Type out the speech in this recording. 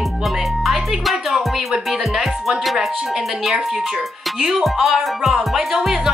Woman. I think Why Don't We would be the next One Direction in the near future. You are wrong. Why Don't We is not